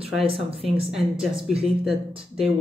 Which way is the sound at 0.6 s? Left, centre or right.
Centre.